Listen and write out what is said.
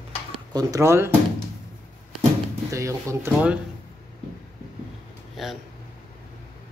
Control. Ito yung control. Yan.